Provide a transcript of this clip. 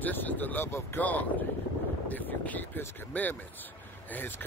This is the love of God, if you keep his commandments, and his